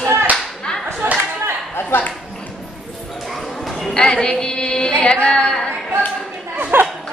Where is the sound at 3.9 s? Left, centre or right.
Left.